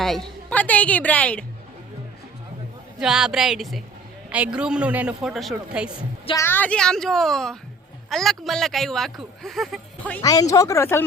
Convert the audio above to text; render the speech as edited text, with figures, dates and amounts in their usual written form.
ફતે ગઈ બ્રાઇડ. જો આ બ્રાઇડ છે, આ એક ગ્રૂમનું ને એનું ફોટોશૂટ થઈશ. જો આ હજી આમ જો અલગ મલક આવ્યું આખું. આ એનો છોકરો.